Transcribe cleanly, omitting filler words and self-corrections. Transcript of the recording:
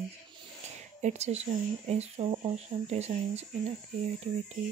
Its design is so awesome designs in creativity.